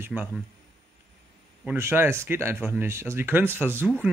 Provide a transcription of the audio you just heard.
Machen. Ohne Scheiß, geht einfach nicht. Also die können es versuchen.